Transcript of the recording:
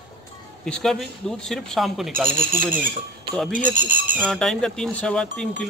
इसका भी दूध सिर्फ शाम को निकालेंगे, सुबह नहीं निकालेंगे। तो अभी ये टाइम का 3-3.25 किलो।